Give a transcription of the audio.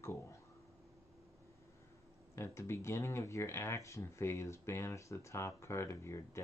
At the beginning of your action phase, banish the top card of your deck.